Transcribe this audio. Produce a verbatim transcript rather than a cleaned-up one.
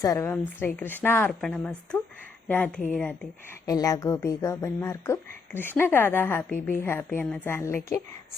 സർവം ശ്രീകൃഷ്ണ അർപ്പണമസ്തു. രാധേ രാധേ. എല്ലാ Gopi ഗോപന്മാർക്കും Krishnagatha happy be happy എന്ന ചാനലിലേക്ക്.